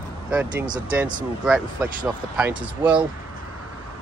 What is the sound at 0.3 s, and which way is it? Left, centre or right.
Speech, centre.